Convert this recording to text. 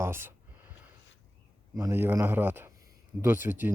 У мене є виноград до цвітіння.